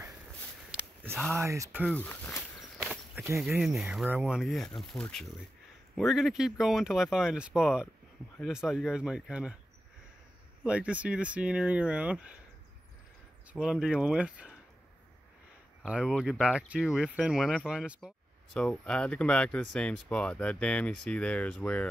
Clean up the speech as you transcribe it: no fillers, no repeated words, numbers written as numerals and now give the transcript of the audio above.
As high as poo. I can't get in there where I want to get, unfortunately. We're gonna keep going till I find a spot. I just thought you guys might kind of like to see the scenery around. That's what I'm dealing with. I will get back to you if and when I find a spot. So I had to come back to the same spot. That dam you see there is where